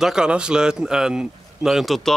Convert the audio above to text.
Dat kan afsluiten en naar een totaal.